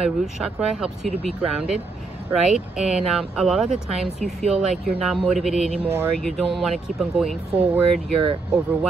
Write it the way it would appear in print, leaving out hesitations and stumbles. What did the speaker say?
My root chakra helps you to be grounded, right? And a lot of the times you feel like you're not motivated anymore. You don't want to keep on going forward. You're overwhelmed.